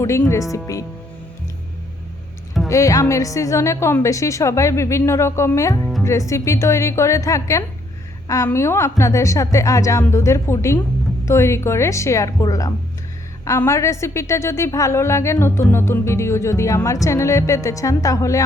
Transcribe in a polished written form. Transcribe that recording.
Pudding recipe. এই আমের সিজনে কম বেশি সবাই বিভিন্ন রকমের রেসিপি তৈরি করে থাকেন। আমিও আপনাদের সাথে আজ আম দুধের পুডিং তৈরি করে শেয়ার করলাম। আমার রেসিপিটা যদি ভালো লাগে, নতুন নতুন ভিডিও যদি আমার চ্যানেলে পেতে চান, তাহলে